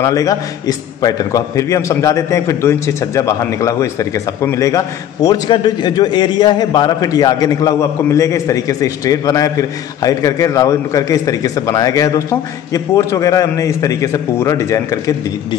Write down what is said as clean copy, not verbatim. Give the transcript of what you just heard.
लेगा इस पैटर्न को। फिर भी हम समझा देते हैं। फिर 2 इंच छज्जा बाहर निकला हुआ इस तरीके से आपको मिलेगा। पोर्च का जो एरिया है 12 फीट ये आगे निकला हुआ आपको मिलेगा। इस तरीके से स्ट्रेट बनाया, फिर हाइट करके राउंड करके इस तरीके से बनाया गया है दोस्तों। ये पोर्च वगैरह हमने इस तरीके से पूरा डिजाइन करके।